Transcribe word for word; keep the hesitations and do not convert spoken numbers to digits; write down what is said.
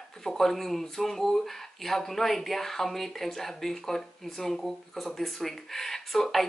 People calling me Mzungu. You have no idea how many times I have been called Mzungu because of this wig. So I